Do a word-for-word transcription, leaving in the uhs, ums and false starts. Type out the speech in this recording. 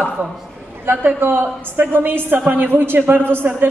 Łatwo. Dlatego z tego miejsca, panie wójcie, bardzo serdecznie.